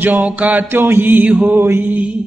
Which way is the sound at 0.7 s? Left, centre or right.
Right.